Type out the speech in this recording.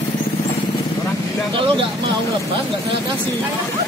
Orang gila. Kalau nggak mau lepas, nggak saya kasih.